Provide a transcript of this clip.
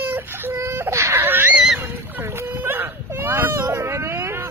One, two, ready?